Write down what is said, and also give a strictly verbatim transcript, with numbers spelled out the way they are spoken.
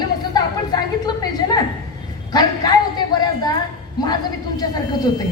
असेल तर आपण सांगितलं पाहिजे ना. कारण काय होते, बऱ्याचदा माझं बी तुमच्यासारखंच होतंय.